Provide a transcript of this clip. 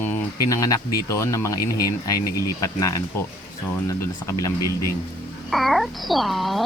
Pinanganak dito ng mga inahin ay nailipat na ano po. So nandun na sa kabilang building. Okay.